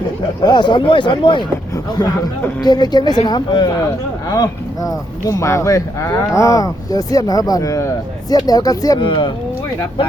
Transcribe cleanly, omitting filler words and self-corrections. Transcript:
เออสอนมวยสอนมวย เก่งในเก่งในสนาม เออเอา อ้าว งุ่มหมากเว้ย อ้าวเจอเซียนนะครับบัน เออ เซียนเดี๋ยวก็เซียน เออ โอ้ยรับตา